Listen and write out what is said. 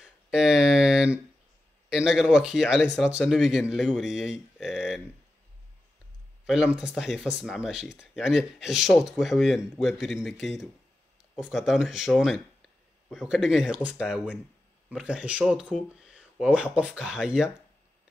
Innagana waa kii calayhi salatu wasalaam nabigeena laga wariyey, fain lam tastaxyi fasnac maa shi'ta. Yacni xishoodku waxa weeyaan waa birimageydo. Qofka haddaanu xishoonayn wuxuu ka dhigan yahay qof qaawan. Marka xishoodku waa waxa qofka haya.